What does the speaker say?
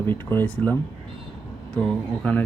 Bit করাইছিলাম। তো ওখানে।